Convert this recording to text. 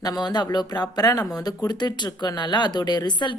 நம்ம வந்து அவ்வளோ ப்ராப்பராக நம்ம வந்து கொடுத்துட்டு இருக்கனால அதோடைய ரிசல்ட்.